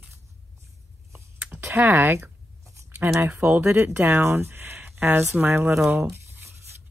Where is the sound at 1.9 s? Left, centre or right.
Right.